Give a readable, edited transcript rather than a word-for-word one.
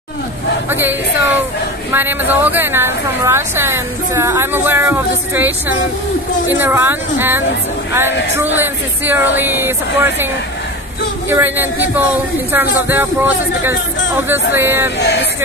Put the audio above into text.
Okay, so my name is Olga and I'm from Russia, and I'm aware of the situation in Iran, and I'm truly and sincerely supporting Iranian people in terms of their process, because obviously the